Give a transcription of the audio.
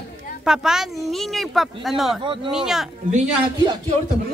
Papá, niño y papá. No, niña. Niñas aquí, aquí ahorita.